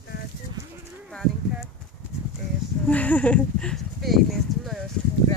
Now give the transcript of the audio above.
Pálinkát, és végignéztünk nagyon sok.